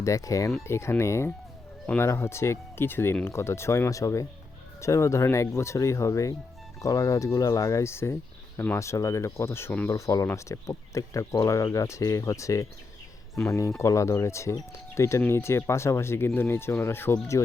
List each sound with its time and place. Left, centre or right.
0.0 s speech: left
9.9 s speech: left
13.7 s speech: left